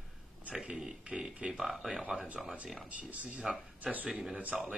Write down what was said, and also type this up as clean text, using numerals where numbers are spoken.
才可以把二氧化碳转化成氧气。实际上，在水里面的藻类。